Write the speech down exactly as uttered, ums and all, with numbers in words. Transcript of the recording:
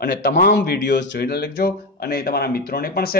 અને તમામ વિડીયોઝ જોઈને લેજો અને તમારા મિત્રોને પણ શેર.